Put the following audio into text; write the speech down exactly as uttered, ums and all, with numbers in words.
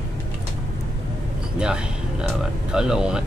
Rồi, khởi luôn.